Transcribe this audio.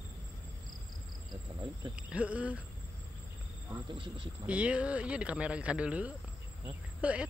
Eta lain teh. Heeh. Ini teh usik-usik mana? Iya, di kamera kadeuleu. Heuh.